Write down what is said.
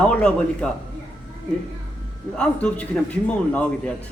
나오려 보니까 아무것도 없이 그냥 빈몸으로 나오게 되었지.